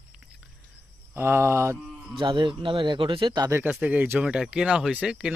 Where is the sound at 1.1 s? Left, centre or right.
Right.